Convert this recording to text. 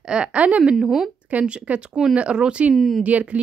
أنا منهم كتكون الروتين ديالك.